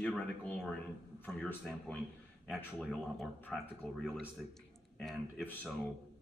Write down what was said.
Theoretical or, from your standpoint, actually a lot more practical, realistic, and if so,